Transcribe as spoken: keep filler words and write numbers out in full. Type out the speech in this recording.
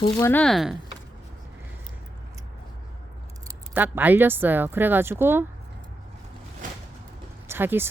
부분을 딱 말렸어요. 그래가지고 자기.